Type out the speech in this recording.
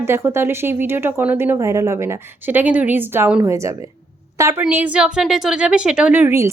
দেখো, তাহলে সেই ভিডিওটা কোনোদিনও ভাইরাল হবে না, সেটা কিন্তু রিচ ডাউন হয়ে যাবে। তারপর নেক্সট যে অপশানটায় চলে যাবে সেটা হলো রিলস।